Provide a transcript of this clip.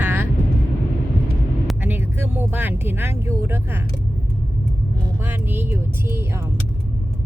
อันนี้ก็คือหมู่บ้านที่นั่งอยู่ด้วยค่ะ หมู่บ้านนี้อยู่ที่